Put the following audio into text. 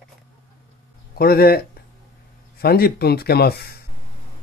これで30分つけます。